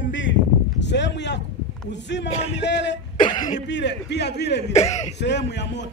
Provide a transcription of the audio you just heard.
Mbili, sehemu ya uzima wa milele, lakini pia vile vile sehemu ya moto.